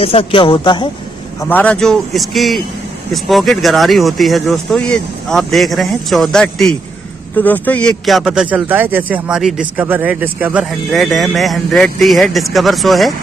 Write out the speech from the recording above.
ऐसा क्या होता है, हमारा जो इसकी स्पॉकेट गरारी होती है दोस्तों, ये आप देख रहे हैं 14T। तो दोस्तों ये क्या पता चलता है, जैसे हमारी डिस्कवर है, डिस्कवर 100 M है, 100T है, डिस्कवर 100 है।